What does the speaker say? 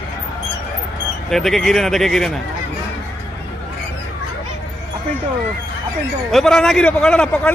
देखे गिरे ना, देखे गिरे ना। ओए पर ना गिरे, पकड़ ना, पकड़।